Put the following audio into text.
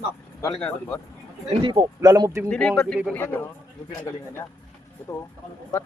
Galing ka na doon, boss? Hindi po. Lalamove din po ang deliver Deliver din po yan, dito. Yung pinanggalingan niya. Ito, oh.